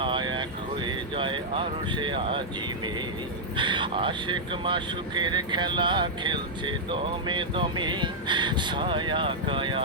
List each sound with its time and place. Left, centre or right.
0.0 s vehicle: right
0.9 s a sound: right
3.6 s speech: right